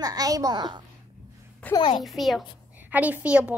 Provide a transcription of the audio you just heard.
The eyeball. How do you feel? How do you feel, boy?